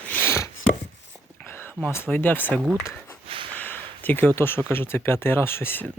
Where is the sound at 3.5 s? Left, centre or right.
Left.